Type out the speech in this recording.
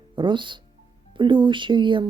Розплющуємо.